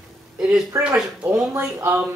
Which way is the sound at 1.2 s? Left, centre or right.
Right.